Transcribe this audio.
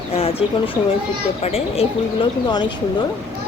যে কোনো সময় ফুটতে পারে। এই ফুলগুলোও কিন্তু অনেক সুন্দর।